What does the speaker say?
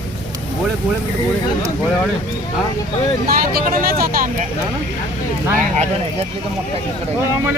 गोळे गोळे म्हणजे गोळे. गोळेवाडी. नाही, तिकडे नाही जात आम्ही. नाही. अजून ह्याच्यातली तर मोठा खेकडा आहे.